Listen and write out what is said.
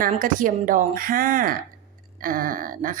น้ำกระเทียมดอง5นะ